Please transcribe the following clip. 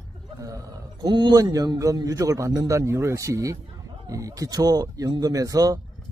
공무원 연금 유족을 받는다는 이유로 역시 기초연금에서